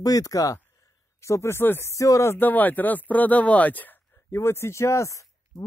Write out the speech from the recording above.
Избытка, что пришлось все раздавать, распродавать. И вот сейчас.